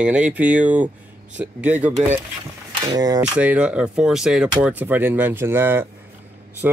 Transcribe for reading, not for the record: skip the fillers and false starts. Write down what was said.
An APU, gigabit, and SATA, or 4 SATA ports if I didn't mention that. So.